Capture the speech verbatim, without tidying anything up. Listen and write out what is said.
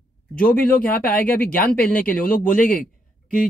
जो भी लोग यहाँ पे आएंगे अभी ज्ञान पेलने के लिए, वो लोग बोलेंगे कि।